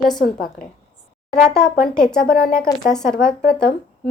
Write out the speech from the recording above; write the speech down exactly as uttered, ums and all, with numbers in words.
लसूण पाकळ्या. तर आता आपण ठेचा बनवण्याकरता सर्वात प्रथम.